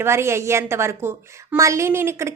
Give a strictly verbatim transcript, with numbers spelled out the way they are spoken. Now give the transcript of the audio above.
Delivery అయ్యేంత వరకు. మళ్ళీ నేను ఇక్కడ.